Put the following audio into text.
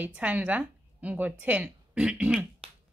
Times ngo-10.